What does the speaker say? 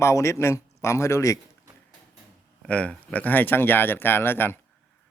บานิดนึงปั๊มไฮดรอลิก เออ แล้วก็ให้ช่างยาจัดการแล้วกัน